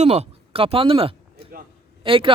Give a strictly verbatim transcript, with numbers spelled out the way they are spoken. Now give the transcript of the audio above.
Mu? Kapandı mı? Ekran. Ekran.